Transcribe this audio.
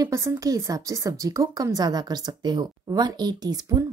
पसंद के हिसाब से सब्जी को कम ज्यादा कर सकते हो। 1/8 टीस्पून।